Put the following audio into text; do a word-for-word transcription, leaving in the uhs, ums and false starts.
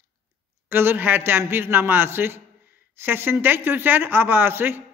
Qılır hərdən bir namazı, səsində gözəl avazı.